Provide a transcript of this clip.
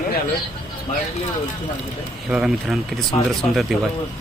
हे बघा मित्रांनो, किती सुंदर सुंदर दिवा आहे.